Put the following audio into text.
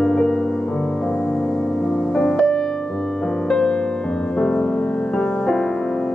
(no speech)